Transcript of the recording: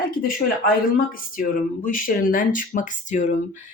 Belki de şöyle ayrılmak istiyorum, bu işlerimden çıkmak istiyorum.